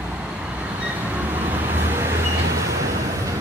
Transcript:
(no speech)